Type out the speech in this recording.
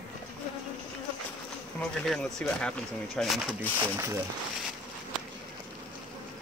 Come over here and let's see what happens when we try to introduce her into the...